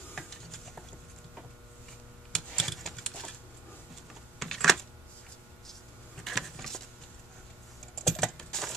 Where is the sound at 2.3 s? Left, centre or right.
Centre.